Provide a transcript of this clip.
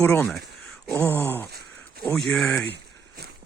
Koronę. O, ojej.